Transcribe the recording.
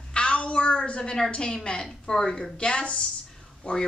Hours of entertainment for your guests or your